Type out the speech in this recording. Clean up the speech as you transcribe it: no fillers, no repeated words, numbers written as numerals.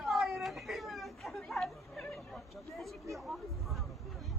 Hayır.